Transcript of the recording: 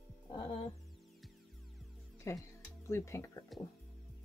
Okay, blue, pink, purple.